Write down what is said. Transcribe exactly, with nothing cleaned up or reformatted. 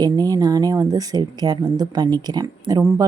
என்னையே நானே வந்து செல்ஃப் கேர் வந்து பண்ணிக்கிறேன். ரொம்ப.